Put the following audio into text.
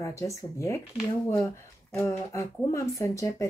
Acest subiect. Eu acum am să încep pe